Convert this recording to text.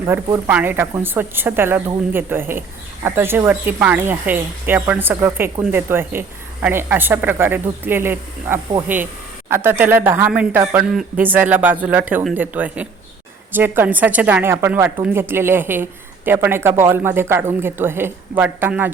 भरपूर पाणी टाकून स्वच्छ त्याला धुवून घेतो आहे. आता जे वरती पाणी आहे ते आपण सगळं फेकून देतो आहे आणि अशा प्रकारे धुतलेले पोहे आता त्याला 10 मिनटं आपण भिजायला बाजूला ठेवून देतो आहे. जे कणसाचे दाणे आपण वाटून घेतलेले आहे ते आपण एका बॉलमध्ये काढून घेतो आहे. वाटताना.